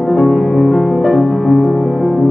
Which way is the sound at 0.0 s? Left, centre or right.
Centre.